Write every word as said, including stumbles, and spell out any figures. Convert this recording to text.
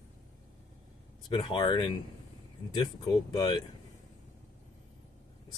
It's been hard and, and difficult, but